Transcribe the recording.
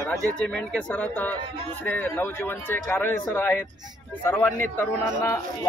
राजेचे मेंढके sir, तर दुसरे नवजीवनचे कारळे sir आहेत. सर्वांनी तरुणांना.